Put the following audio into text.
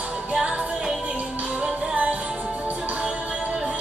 I got faith in you and I. So put your pretty little